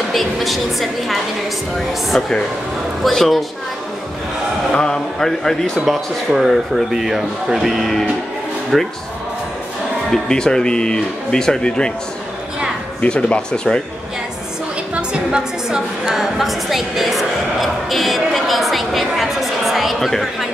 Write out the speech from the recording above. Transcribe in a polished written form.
Big machines that we have in our stores. Okay. So, Pulling a shot. Are these the boxes for the drinks? These are the drinks. Yeah. These are the boxes, right? Yes. So it comes in boxes like this. It contains like 10 capsules inside. Okay. For